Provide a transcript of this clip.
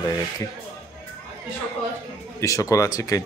Leque. E chocolate quente. E chocolate quente.